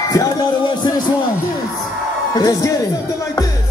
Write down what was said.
Y'all know the words to this one. Let's get it. Something like this.